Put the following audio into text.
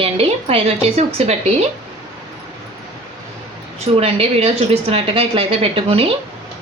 అండి. పైది వచ్చేసి ఉక్సి బట్టి. చూడండి, వీడియో చూపిస్తున్నట్టుగా ఇట్లయితే పెట్టుకుని.